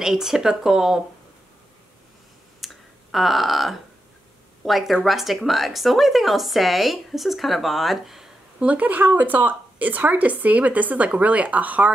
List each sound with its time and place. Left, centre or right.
0.0 s a woman's voice: centre
2.6 s a sound: centre
4.6 s a woman's voice: centre
8.5 s speech: centre